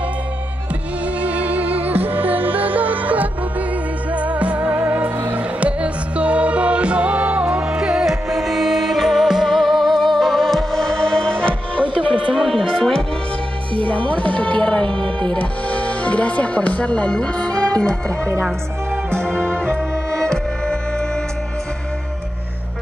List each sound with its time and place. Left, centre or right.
1.2 s music: right; by 11.8 s centre
12.4 s music: centre
13.8 s speech: left
20.1 s music: centre